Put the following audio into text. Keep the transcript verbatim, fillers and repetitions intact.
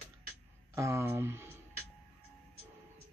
Um.